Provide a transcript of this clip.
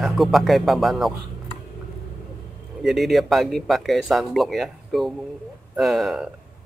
Aku pakai Pabanox. Jadi dia pagi pakai sunblock ya. Itu.